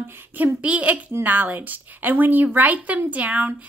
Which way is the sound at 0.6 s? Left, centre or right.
Right.